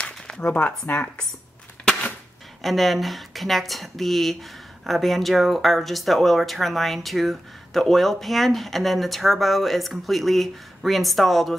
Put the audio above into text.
Robot snacks. And then connect the banjo, or just the oil return line, to the oil pan, and then the turbo is completely reinstalled.